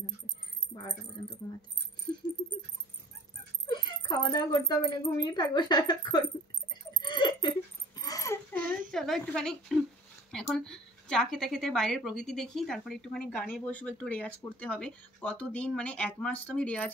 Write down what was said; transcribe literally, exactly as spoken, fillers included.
লাগবে বারোটা পর্যন্ত ঘুমাতে। খাওয়া দাওয়া করতে হবে না, ঘুমিয়ে থাকবো সারাক্ষণ। চলো একটুখানি এখন চা খেতে খেতে বাইরের প্রকৃতি দেখি, তারপরে একটুখানি গানে বসবো, একটু রেয়াজ করতে হবে। কতদিন মানে এক মাস তো আমি রেয়াজ।